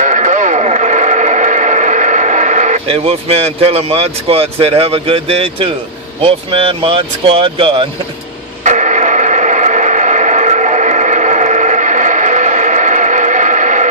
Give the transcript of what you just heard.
Let's go. Hey, Wolfman, tell him Mod Squad said have a good day too. Wolfman, Mod Squad gone.